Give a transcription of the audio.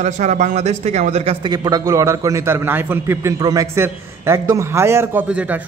সারা বাংলাদেশ থেকে আমাদের কাছ থেকে প্রোডাক্টগুলো অর্ডার করে নিতে পারবেন। আইফোন 15 প্রো ম্যাক্সের একদম হায়ার কপি যেটা।